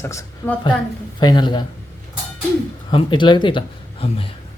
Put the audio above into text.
మొత్తానికి. ఫైనల్గా ఇట్లా అయితే ఇట్లా అమ్మాయి.